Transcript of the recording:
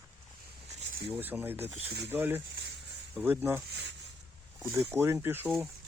І ось вона йде тут сюди далі. Видно, куди корінь пішов.